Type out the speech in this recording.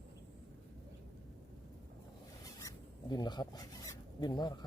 ดิ้นแล้วครับ ดิ้นมากครับ